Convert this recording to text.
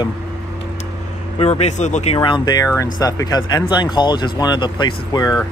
We were basically looking around there and stuff because Ensign College is one of the places where